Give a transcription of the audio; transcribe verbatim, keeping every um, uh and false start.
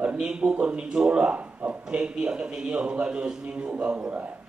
और नींबू को निचोड़ा और फेंक दिया, कहते ये होगा जो इस नींबू का हो रहा है।